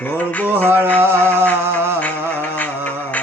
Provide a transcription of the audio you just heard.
সর্বহারা।